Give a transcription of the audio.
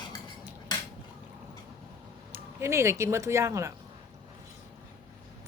ที่นี่ก็กินเบิดทุกอย่างแหละ